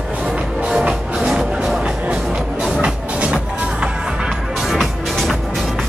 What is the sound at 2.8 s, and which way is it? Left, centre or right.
Music, right.